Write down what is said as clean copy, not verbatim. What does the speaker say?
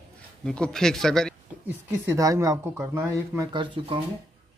बिल्कुल फिक्स। अगर तो इसकी सिधाई में आपको करना है, एक मैं कर चुका हूँ।